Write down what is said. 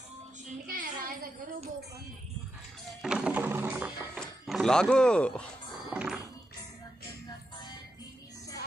లాగు.